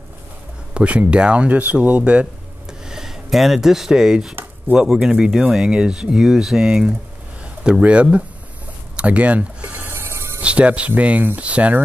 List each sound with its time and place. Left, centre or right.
0.7 s speech: right
2.8 s speech: centre
7.8 s speech: right
8.9 s a sound: right
9.8 s music: right
10.4 s speech: right